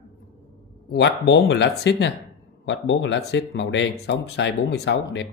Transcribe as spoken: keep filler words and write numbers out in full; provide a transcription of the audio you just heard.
Watch bốn Classic nha, Watch bốn Classic màu đen, sáu size bốn mươi sáu, đẹp.